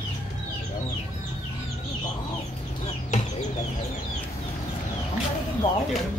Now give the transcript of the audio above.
Không có lấy cái gỗ.